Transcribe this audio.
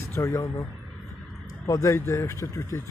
Stojono. Podejdę jeszcze tutaj.